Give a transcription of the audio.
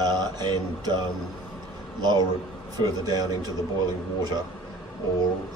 And lower it further down into the boiling water, or